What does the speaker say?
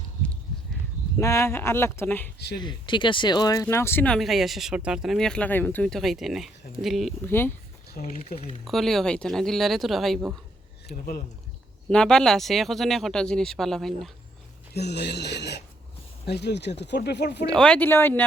না, আর লাগতো না। ঠিক আছে। ও না, চিনো আমি খাইয়া শেষ করতে পারতাম না। আমি একলা খাইব, তুমি তো খাইতে নাই। দিল হ্যাঁ। কলিও খাইতো না, দিল্লারে তোরা খাইব। না, বালা আছে, একজনে একটা জিনিস পালা হয় না। ওই দিলে ওই না।